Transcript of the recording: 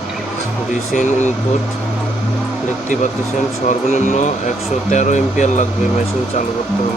DC input দেখতেই পাচ্ছেন, সর্বনিম্ন 113 এম্পিয়ার লাগবে মেশিন চালু করতে হলে।